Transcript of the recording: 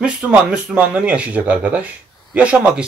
Müslüman Müslümanlığını yaşayacak arkadaş. Yaşamak.